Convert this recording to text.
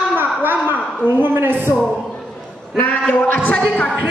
Ama wama nhomene so na yɛwɔ akyɛde kakra.